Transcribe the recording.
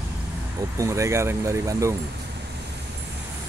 Opung Regar yang dari Bandung.